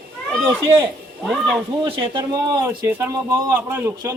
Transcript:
એ ડોશી, હું જઉં છું ખેતરમાં. ખેતરમાં બહુ આપણે નુકસાન.